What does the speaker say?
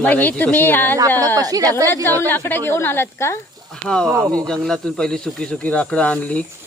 मग ही तुम्ही आज लाकडं कशी रचायची जंगलात जाऊन लाकडं घेऊन आलात का? हा, आम्ही जंगलातून पहिली सुकी सुकी लाकडं आणली.